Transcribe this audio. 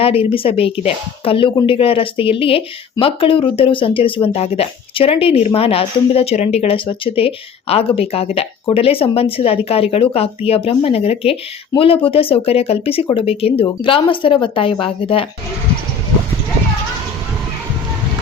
ನಿರ್ಮಿಸಬೇಕಿದೆ. ಕಲ್ಲು ಗುಂಡಿಗಳ ರಸ್ತೆಯಲ್ಲಿಯೇ ಮಕ್ಕಳು, ವೃದ್ಧರು ಸಂಚರಿಸುವಂತಾಗಿದೆ. ಚರಂಡಿ ನಿರ್ಮಾಣ, ತುಂಬಿದ ಚರಂಡಿಗಳ ಸ್ವಚ್ಛತೆ ಆಗಬೇಕಾಗಿದೆ. ಕೂಡಲೇ ಸಂಬಂಧಿಸಿದ ಅಧಿಕಾರಿಗಳು ಕಾಕತಿಯ ಬ್ರಹ್ಮನಗರಕ್ಕೆ ಮೂಲಭೂತ ಸೌಕರ್ಯ ಕಲ್ಪಿಸಿಕೊಡಬೇಕೆಂದು ಗ್ರಾಮಸ್ಥರ ಒತ್ತಾಯವಾಗಿದೆ.